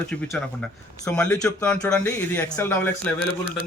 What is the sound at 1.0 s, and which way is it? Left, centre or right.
Speech, centre.